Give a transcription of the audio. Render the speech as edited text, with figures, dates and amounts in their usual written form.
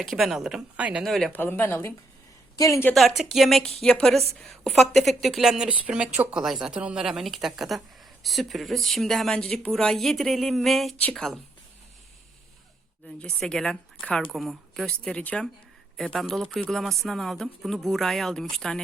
Belki ben alırım. Aynen öyle yapalım, ben alayım. Gelince de artık yemek yaparız. Ufak tefek dökülenleri süpürmek çok kolay zaten. Onları hemen 2 dakikada süpürürüz. Şimdi hemencecik Buğra'yı yedirelim ve çıkalım. Önce size gelen kargomu göstereceğim. Ben dolap uygulamasından aldım. Bunu Buğra'ya aldım. 3 tane.